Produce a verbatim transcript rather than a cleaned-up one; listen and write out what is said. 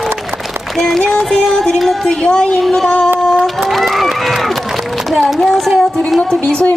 네, 안녕하세요. 드림노트 유아이입니다. 네, 안녕하세요. 드림노트 미소입니다.